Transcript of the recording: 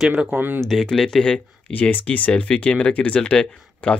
Camera को हम देख लेते हैं। ये इसकी सेल्फी कैमरा की रिज़ल्ट है। काफ़ी।